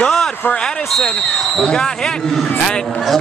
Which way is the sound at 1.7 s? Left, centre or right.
Centre.